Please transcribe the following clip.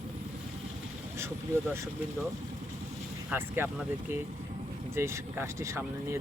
সুপ্রিয় দর্শকবৃন্দ, আজকে আপনাদেরকে যে গাছটি সামনে নিয়ে